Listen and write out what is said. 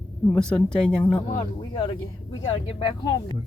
ບໍ່ສົນໃຈຫຍັງເນາະ. Come on, we gotta get back home.